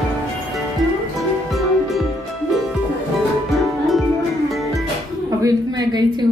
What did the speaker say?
अभी मैं गई थी।